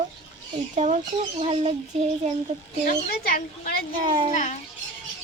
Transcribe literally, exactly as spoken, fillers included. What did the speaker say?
এইটা আমার খুব ভালো লাগছে চান করতে। চান করার জিনিস না।